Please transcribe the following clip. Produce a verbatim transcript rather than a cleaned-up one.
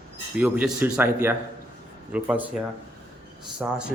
P O पीच्या seats आहेत या, जवळपास ह्या सहा सीट.